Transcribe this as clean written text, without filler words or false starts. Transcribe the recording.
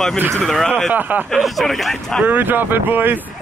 5 minutes into the ride. Just trying to go Where are we dropping, boys?